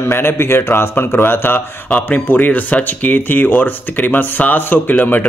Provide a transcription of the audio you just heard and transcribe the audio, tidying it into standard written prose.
मैंने भी hair transplant करवाया था, अपनी पूरी रिसर्च की थी और तकरीबन 700 किलोमीटर।